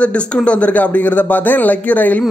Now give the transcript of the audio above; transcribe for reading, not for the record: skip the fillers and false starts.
Discount வந்திருக்கு அப்படிங்கிறத பார்த்தேன். லக்கி ராயலும்.